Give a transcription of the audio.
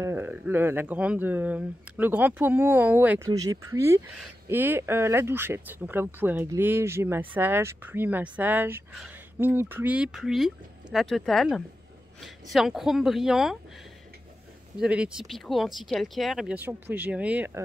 Le grand pommeau en haut avec le jet pluie et la douchette. Donc là, vous pouvez régler jet massage, pluie massage, mini pluie, pluie, la totale. C'est en chrome brillant. Vous avez les petits picots anti-calcaire et bien sûr, vous pouvez gérer.